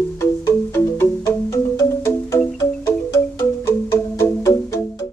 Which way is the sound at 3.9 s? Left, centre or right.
Left.